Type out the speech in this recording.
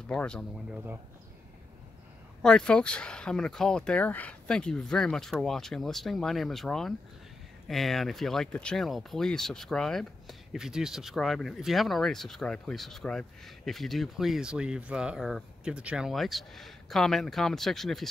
Bars on the window, though. All right, folks, I'm going to call it there. Thank you very much for watching and listening. My name is Ron, and if you like the channel, please subscribe. If you do subscribe, and if you haven't already subscribed, please subscribe. If you do, please leave or give the channel likes. Comment in the comment section if you